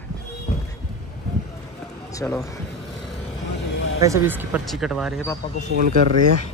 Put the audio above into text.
चलो भाई सब इसकी पर्ची कटवा रहे हैं, पापा को फ़ोन कर रहे हैं।